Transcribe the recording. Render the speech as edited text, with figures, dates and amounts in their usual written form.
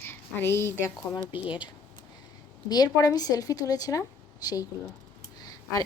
আর এই দেখো আমার বিয়ের পরে আমি সেলফি তুলেছিলাম সেইগুলো। আর।